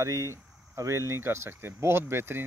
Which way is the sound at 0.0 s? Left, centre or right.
Right.